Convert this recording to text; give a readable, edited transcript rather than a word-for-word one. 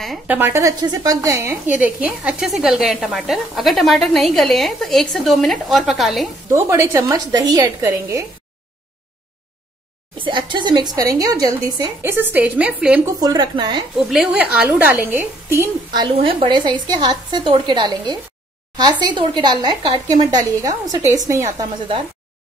टमाटर अच्छे से पक गए हैं, ये देखिए अच्छे से गल गए हैं टमाटर। अगर टमाटर नहीं गले हैं तो 1 से 2 मिनट और पका लें। 2 बड़े चम्मच दही ऐड करेंगे। इसे अच्छे से मिक्स करेंगे और जल्दी से इस स्टेज में फ्लेम को फुल रखना है। उबले हुए आलू डालेंगे। 3 आलू हैं बड़े साइज के, हाथ से तोड़ के डालेंगे। हाथ से ही तोड़ के डालना है, काट के मत डालिएगा, उसे टेस्ट नहीं आता मजेदार।